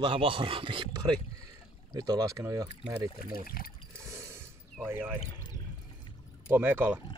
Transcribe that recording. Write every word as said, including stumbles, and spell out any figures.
Vähän vauraampikin pari. Nyt on laskenut jo mädit ja muut. Ai ai. Huomenna ekalla.